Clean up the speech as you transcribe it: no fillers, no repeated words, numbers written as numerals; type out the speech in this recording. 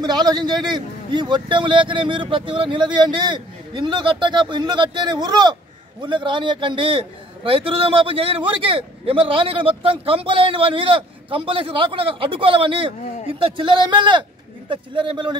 మీరు ఆలోచన చేయండి. ఈ వడ్డెం లేకనే మీరు ప్రతి ఊరు నిలదీయండి. ఇండ్లు కట్టేని ఊర్లోకి రానియకండి. రైతు రుణమాఫీ చేయని ఊరికి ఎమ్మెల్యే రానియకండి. మొత్తం కంపలేయండి, వాని మీద కంపలేసి రాకుండా అడ్డుకోవాలని. ఇంత చిల్లర ఎమ్మెల్యే.